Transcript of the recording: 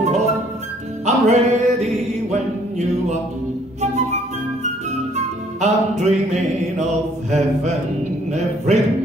Are. I'm ready when you are. I'm dreaming of heaven every